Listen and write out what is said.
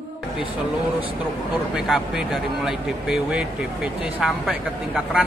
Di seluruh struktur PKB dari mulai DPW, DPC sampai ke tingkat.